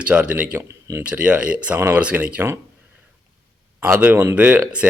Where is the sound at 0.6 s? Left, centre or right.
Right.